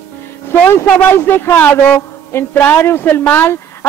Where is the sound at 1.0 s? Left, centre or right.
Left.